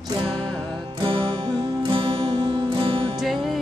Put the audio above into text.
Jackaroo Day.